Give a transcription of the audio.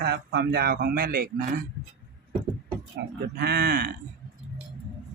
ครับความยาวของแม่เหล็กนะ 6.5